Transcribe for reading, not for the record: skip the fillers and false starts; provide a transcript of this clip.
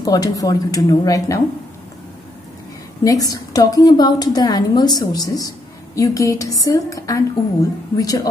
Important for you to know right now. Next, talking about the animal sources, you get silk and wool, which are